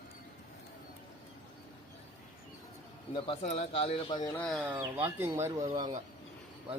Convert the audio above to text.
இந்த பசங்கள்லாம் காலையில் பார்த்தீங்கன்னா வாக்கிங் மாதிரி வருவாங்க.